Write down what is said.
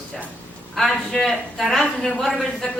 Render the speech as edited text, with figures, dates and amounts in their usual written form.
Адже Тарас Григорович закликав.